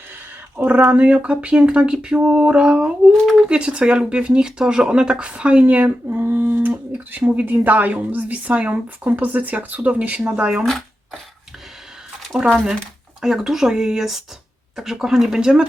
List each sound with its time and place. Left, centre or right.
0.5 s a woman's voice: right
6.1 s a woman's voice: right
10.6 s shuffling cards: centre
12.3 s speech: centre